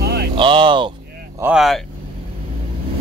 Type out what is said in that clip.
Oh, all right.